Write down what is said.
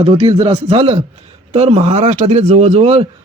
होतील. जर असं झालं तर महाराष्ट्रातील जवळजवळ